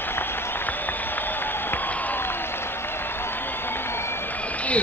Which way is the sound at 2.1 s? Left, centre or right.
Left.